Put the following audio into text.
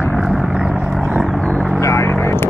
Nei.